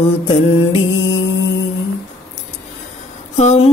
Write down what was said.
తల్లి.